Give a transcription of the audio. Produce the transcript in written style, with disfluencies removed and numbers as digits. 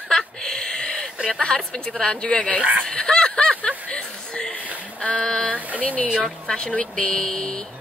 Ternyata harus pencitraan juga, guys. Ini New York Fashion Week Day.